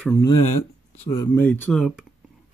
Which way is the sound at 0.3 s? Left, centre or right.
Left.